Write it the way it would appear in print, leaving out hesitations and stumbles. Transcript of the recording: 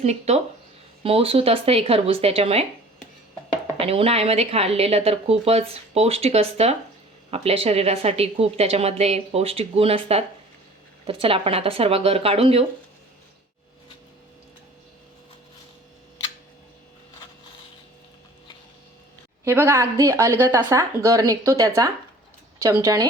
निघतो, मऊसूत असतं हे खरबूज त्याच्यामुळे. आणि उन्हाळ्यामध्ये खाल्लेलं तर खूपच पौष्टिक असतं आपल्या शरीरासाठी, खूप त्याच्यामधले पौष्टिक गुण असतात. तर चला आपण आता सर्व गर काढून घेऊ. हे बघा, अगदी अलगद असा गर निघतो त्याचा चमच्याने.